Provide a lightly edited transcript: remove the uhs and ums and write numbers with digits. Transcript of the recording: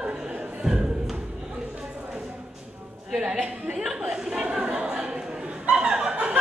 又来了。